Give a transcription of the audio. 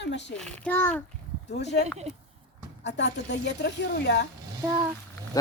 На машині? Так. Дуже. А тато дає трохи руля. Так.